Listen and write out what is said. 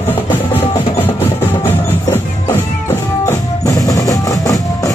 (no speech)